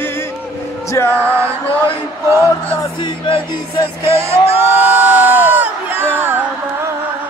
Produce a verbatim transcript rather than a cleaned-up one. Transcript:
Ya no importa si me dices que no me amas.